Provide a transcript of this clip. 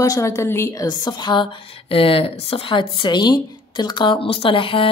مباشرة للصفحة صفحة 90 تلقى مصطلحات.